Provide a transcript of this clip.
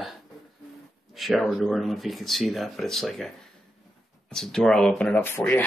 Shower door. I don't know if you can see that, but it's like it's a door. I'll open it up for you.